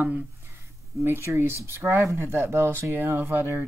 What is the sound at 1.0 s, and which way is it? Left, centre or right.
Speech, right.